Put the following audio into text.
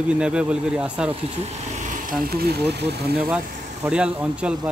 ବି ନେବେ ବୋଲିକରି ଆଶା ରଖିଛୁ। ତାଙ୍କୁ ବି ବହୁତ ବହୁତ ଧନ୍ୟବାଦ। ଖଡ଼ିଆଲ ଅଞ୍ଚଳ।